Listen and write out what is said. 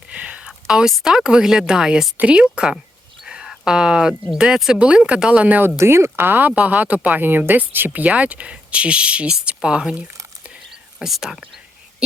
А ось так виглядає стрілка, де цибулинка дала не один, а багато пагонів, десь чи 5, чи 6 пагонів. Ось так.